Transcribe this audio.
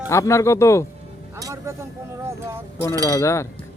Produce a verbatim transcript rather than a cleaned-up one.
আপনার কত? আমার বেতন পনেরো হাজার। পনেরো হাজার।